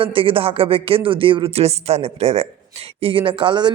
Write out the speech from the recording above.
ತೆಗೆದುಹಾಕಬೇಕೆಂದು ದೇವರು ತಿಳಿಸುತ್ತಾನೆ ಪ್ರಿಯರೇ. ಈಗಿನ ಕಾಲದಲ್ಲಿ.